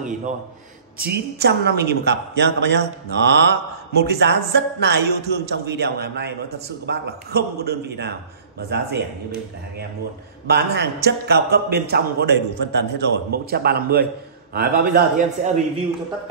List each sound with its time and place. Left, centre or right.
0.0 s a man's voice: right
10.4 s a woman's voice: right